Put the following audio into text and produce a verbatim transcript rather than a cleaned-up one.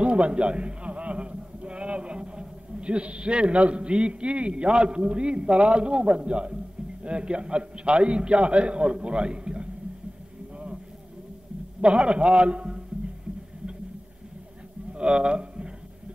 बन जाए, जिससे नजदीकी या दूरी तराजू बन जाए कि अच्छाई क्या है और बुराई क्या है। बहरहाल।